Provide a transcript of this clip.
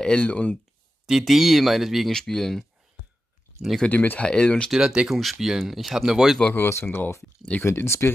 HL und DD meinetwegen spielen. Ihr könnt ihr mit HL und stiller Deckung spielen. Ich habe eine Voidwalker-Rüstung drauf. Ihr könnt inspirieren.